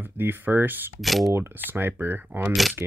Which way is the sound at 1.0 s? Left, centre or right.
Centre.